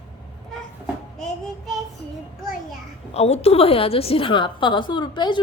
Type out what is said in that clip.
내일 빼줄 거야. 아, 오토바이 아저씨랑 아빠가 소를 빼줄.